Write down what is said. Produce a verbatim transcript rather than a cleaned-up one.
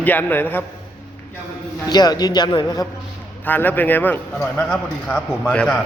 ยันหน่อยนะครับ พี่แก้วยืนยันหน่อยนะครับ ทานแล้วเป็นไงบ้าง อร่อยมากครับพอดีครับ ผมมา ครับ จาก